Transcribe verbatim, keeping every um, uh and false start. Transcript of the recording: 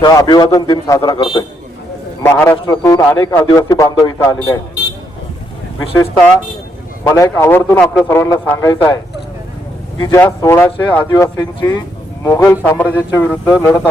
अभिवादन दिन साजरा करतोय. महाराष्ट्रातून अनेक आदिवासी बांधव इथं आलेले आहेत. विशेषतः मला एक आवर्जून आपल्या सर्वांना सांगायचं आहे की ज्या सोळाशे आदिवासींची मोगल साम्राज्याच्या विरुद्ध लढत.